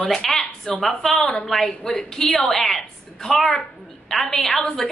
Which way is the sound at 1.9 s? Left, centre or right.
Left.